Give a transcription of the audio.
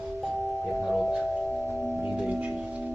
Як народ відаючий.